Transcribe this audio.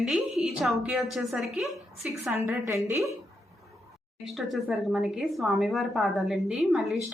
ఈ చౌకీ వచ్చేసరికి 600 అండి. నెక్స్ట్ వచ్చేసరికి మనకి స్వామివారి పాదాలండి. మళ్ళీ.